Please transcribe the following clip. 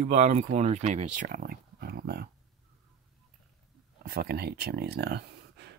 Bottom corners, maybe it's traveling. I don't know. I fucking hate chimneys now.